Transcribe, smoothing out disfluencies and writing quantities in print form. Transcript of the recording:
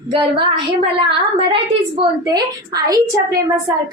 गर्व आहे मला, मराठीच बोलते आईच्या प्रेमासारखं.